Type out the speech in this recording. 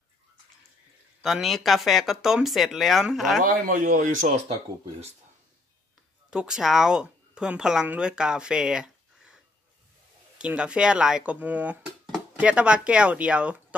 ตอนนี้กาแฟก็ต้มเสร็จแล้วนะคะ Ja vaimo juo isosta kupista. ทุกเช้าเพิ่มพลังด้วยกาแฟ กินกาแฟหลายกว่าหมู่ เพียงแต่ว่าแก้วเดียว